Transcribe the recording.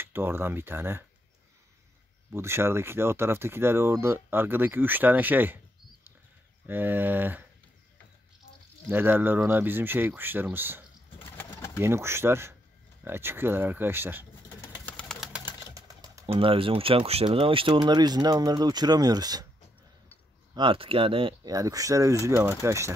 Çıktı oradan bir tane. Bu dışarıdakiler, o taraftakiler, orada arkadaki 3 tane şey. Ne derler ona, bizim şey kuşlarımız. Yeni kuşlar. Ya çıkıyorlar arkadaşlar. Bunlar bizim uçan kuşlarımız ama işte onları yüzünden onları da uçuramıyoruz. Artık yani kuşlara üzülüyorum arkadaşlar.